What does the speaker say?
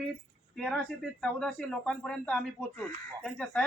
1300 ते 1400 लोकांपर्यंत आम्ही पोहोचून त्यांच्या.